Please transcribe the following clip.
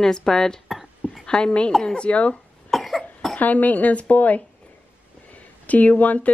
Bud. High maintenance, yo. High maintenance boy. Do you want this?